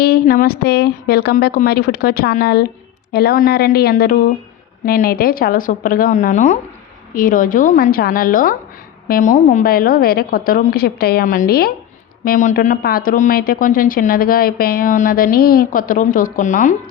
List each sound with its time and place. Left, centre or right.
0.0 s speech: left